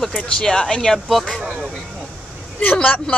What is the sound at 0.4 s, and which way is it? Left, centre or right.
Speech, centre.